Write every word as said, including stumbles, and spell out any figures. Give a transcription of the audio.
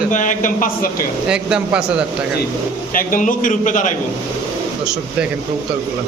একদম পাঁচ হাজার টাকা। একদম পাঁচ হাজার টাকা। জি, একদম নখের উপরে দাঁড়াইবো। দর্শক দেখেন কবুতরগুলো।